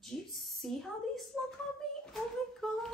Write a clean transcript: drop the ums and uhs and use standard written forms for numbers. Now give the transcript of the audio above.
Do you see how these look on me? Oh my god.